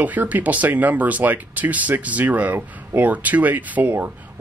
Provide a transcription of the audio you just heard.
You'll hear people say numbers like 260 or 284.